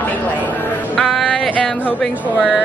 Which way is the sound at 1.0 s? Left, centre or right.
Centre.